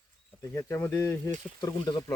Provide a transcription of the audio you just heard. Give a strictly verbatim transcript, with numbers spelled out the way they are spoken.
आता ह्याच्यामध्ये हे सत्तर गुंठ्याचा प्लॉट.